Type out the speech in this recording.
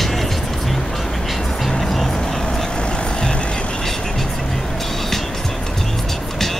Als ich zum 10. Mal mit ihm zusammen nach Hause kam, sagte plötzlich eine innere Stimme zu mir: Hör mal, Frauenschwarm von tausenden von Jahren.